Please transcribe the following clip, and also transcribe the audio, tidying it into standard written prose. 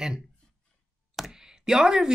N. The other